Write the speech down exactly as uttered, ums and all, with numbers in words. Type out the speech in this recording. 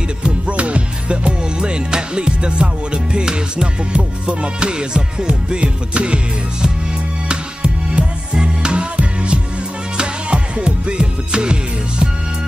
Parole. They're all in, at least that's how it appears. Not for both of my peers, I pour beer for tears. I pour beer for tears.